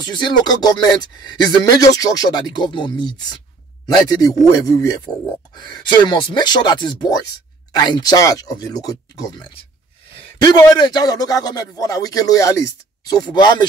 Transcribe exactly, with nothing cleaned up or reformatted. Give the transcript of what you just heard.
You see, local government is the major structure that the governor needs. Now they go everywhere for work. So he must make sure that his boys are in charge of the local government. People who are in charge of local government before na Wike loyalist. So Fubara make